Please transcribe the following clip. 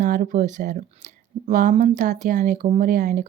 నారు పోశారు. వామన్ తాత్యా అనే కుమ్మరి ఆయనకు.